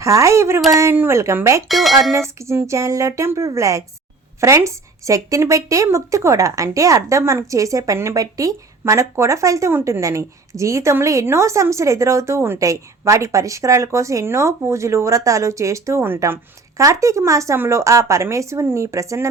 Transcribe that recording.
Hi everyone, welcome back to Aruna's kitchen ఛానల్లో temple vlogs. Friends, శక్తిని బట్టే ముక్తి కూడా, అంటే అర్థం మనకు చేసే పనిని బట్టి మనకు కూడా ఫలితం ఉంటుందని. జీవితంలో ఎన్నో సమస్యలు ఎదురవుతూ ఉంటాయి. వాటి పరిష్కారాల కోసం ఎన్నో పూజలు వ్రతాలు చేస్తూ ఉంటాం. కార్తీక మాసంలో ఆ పరమేశ్వరుని ప్రసన్న